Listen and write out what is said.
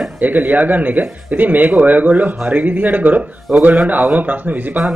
ඒක ලියා ගන්න එක. ඉතින් මේක ඔයගොල්ලෝ හරි විදිහට කරොත් ඔයගොල්ලන්ට අවම ප්‍රශ්න 25ක්.